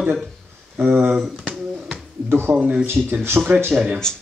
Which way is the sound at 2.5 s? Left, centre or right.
Right.